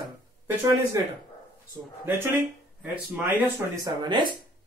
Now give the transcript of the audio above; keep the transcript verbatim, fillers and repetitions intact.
Which one is greater? So naturally it's minus twenty-seven is.